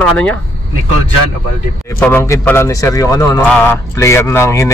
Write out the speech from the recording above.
Ano niya? Nicole John Obalde. Eh, pamangkin pala ni Sir yung ano, no? Player ng